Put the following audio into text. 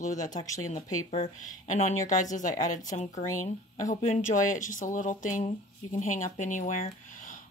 Blue that's actually in the paper, and on your guys's I added some green. I hope you enjoy it. It's just a little thing you can hang up anywhere.